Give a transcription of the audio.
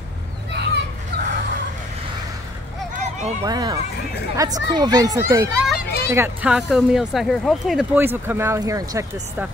Oh, wow. That's cool, Vince, that they got taco meals out here. Hopefully the boys will come out here and check this stuff.